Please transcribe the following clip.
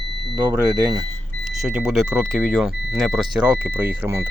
Добрий день. Сьогодні буде коротке відео не про стиралки, про їх ремонт.